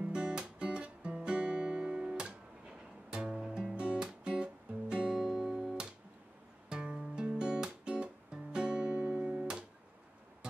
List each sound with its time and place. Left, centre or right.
0.0 s music: centre